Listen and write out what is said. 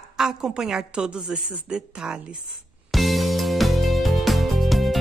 a acompanhar todos esses detalhes.